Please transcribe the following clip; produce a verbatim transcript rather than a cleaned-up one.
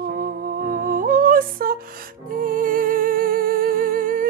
Nyagasani.